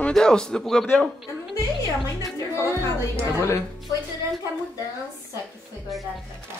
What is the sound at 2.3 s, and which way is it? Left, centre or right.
A woman's voice, left.